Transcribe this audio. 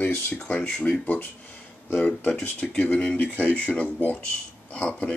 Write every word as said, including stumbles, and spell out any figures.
These sequentially, but they're, they're just to give an indication of what's happening.